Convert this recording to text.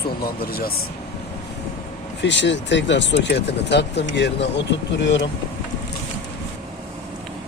Sonlandıracağız. Fişi tekrar soketini taktım. Yerine oturtturuyorum.